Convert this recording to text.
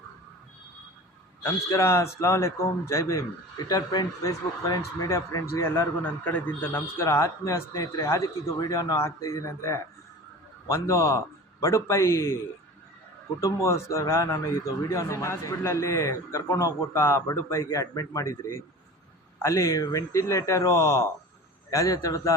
ನಮಸ್ಕಾರ, ಅಸ್ಸಲಾಮ್ ಅಲೈಕುಮ್, ಜೈ Bhim. Twitter friends, Facebook friends, media ಫ್ರೆಂಡ್ಸ್ಗೆ ಎಲ್ಲರಿಗೂ ನನ್ನ ಕಡೆದಿಂದ ನಮಸ್ಕಾರ. ಆತ್ಮೀಯ ಸ್ನೇಹಿತರೆ, ಅದಕ್ಕೆ ಇದು ವಿಡಿಯೋನ ಹಾಕ್ತಾ ಇದ್ದೀನಿ ಅಂದರೆ, ಒಂದು ಬಡುಪೈ ಕುಟುಂಬಕ್ಕೋಸ್ಕರ ನಾನು ಇದು ವಿಡಿಯೋನ. ಹಾಸ್ಪಿಟ್ಲಲ್ಲಿ ಕರ್ಕೊಂಡು ಹೋಗ್ಬಿಟ್ಟು ಆ ಬಡುಪೈಗೆ ಅಡ್ಮಿಟ್ ಮಾಡಿದ್ರಿ. ಅಲ್ಲಿ ವೆಂಟಿಲೇಟರು ಯಾವುದೇ ಥರದ.